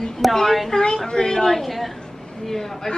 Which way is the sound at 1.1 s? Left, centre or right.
Left.